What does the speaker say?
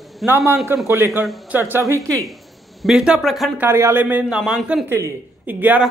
नामांकन को लेकर चर्चा भी की। बिहटा प्रखंड कार्यालय में नामांकन के लिए 11